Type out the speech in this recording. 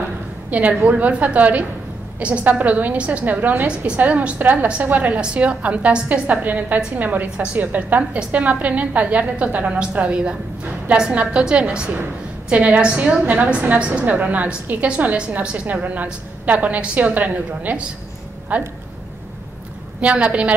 I en el bulbo olfatori s'estan produint aquestes neurones i s'ha demostrat la seva relació amb tasques d'aprenentatge i memorització. Per tant, estem aprenent al llarg de tota la nostra vida. La sinaptogènesi, generació de noves sinapsis neuronals. I què són les sinapsis neuronals? La connexió entre neurones. Val? Hi ha una primera